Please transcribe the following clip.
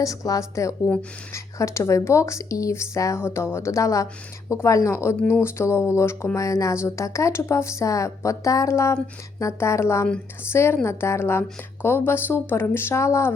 Скласти у харчовий бокс, і все готово. Додала буквально одну столову ложку майонезу та кетчупа, все потерла, натерла сир, натерла ковбасу, перемішала.